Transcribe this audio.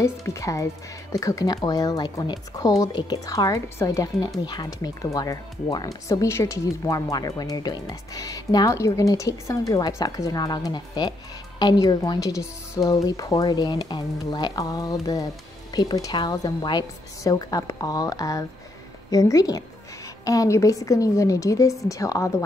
This because the coconut oil, like when it's cold, it gets hard. So I definitely had to make the water warm. So be sure to use warm water when you're doing this. Now you're going to take some of your wipes out because they're not all going to fit, and you're going to just slowly pour it in and let all the paper towels and wipes soak up all of your ingredients. And you're basically going to do this until all the